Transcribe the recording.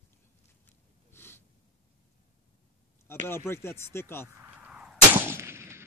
I bet I'll break that stick off.